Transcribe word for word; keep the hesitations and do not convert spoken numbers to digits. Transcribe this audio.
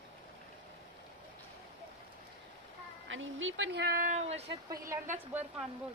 आणि मी पण ह्या वर्षात पहिल्यांदाच बर्फ अनुभव.